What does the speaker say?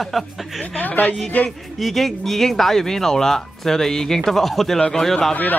但係已經打完邊爐啦，所以我哋已經得翻我哋兩個喺度打邊爐。